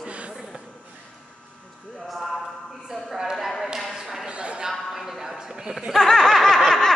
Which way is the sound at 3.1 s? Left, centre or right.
Centre.